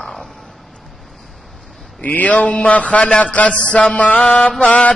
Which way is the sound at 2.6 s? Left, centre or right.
Left.